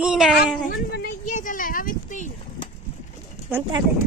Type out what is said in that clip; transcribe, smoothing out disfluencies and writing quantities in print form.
मन बनाइए चले अब इतनी। बनता है।